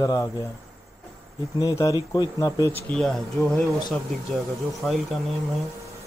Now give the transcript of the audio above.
आ गया, इतने तारीख को इतना पेज किया है, जो है वो सब दिख जाएगा। जो फाइल का नेम है।